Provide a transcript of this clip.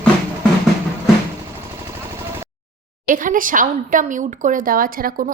এখানে সাউন্ডটা মিউট করে দেওয়া ছাড়া কোনো